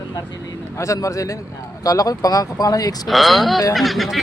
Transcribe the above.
Marcelino. Ah, San Marcelino. Akala ko pangalan yung ex ko kasi yun, kaya.